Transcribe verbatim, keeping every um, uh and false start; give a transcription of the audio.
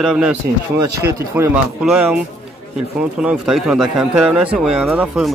Нависен, шумо чӣ хел телефони маъқулаям, телефонтона гуфтагитона дар комментария нависен, оянда.